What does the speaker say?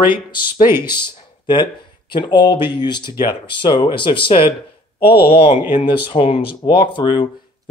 Great space that can all be used together. So as I've said all along in this home's walkthrough,